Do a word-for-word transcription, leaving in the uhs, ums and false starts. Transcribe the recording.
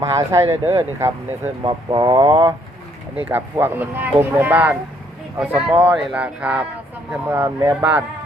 มหาชัยเลยเด้อนี่ครับนี่คือหมอปอ อันนี้กับพวกกรมแม่บ้านอสมนี่ล่ะครับทำงานแม่บ้าน